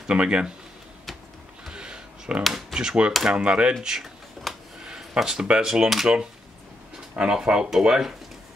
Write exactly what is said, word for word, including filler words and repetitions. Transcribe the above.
Them again. So just work down that edge. That's the bezel undone and off out the way.